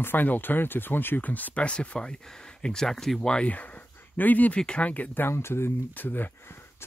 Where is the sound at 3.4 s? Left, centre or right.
Left.